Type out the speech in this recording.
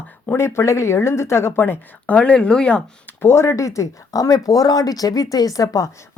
உடைய பிள்ளைகள் எழுந்து தகப்பனே, அல்லேலூயா, போரடித்து ஆமே போராடி செபித்து ஏசப்பா.